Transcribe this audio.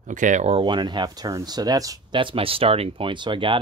Okay, or 1.5 turns. So that's my starting point. So I got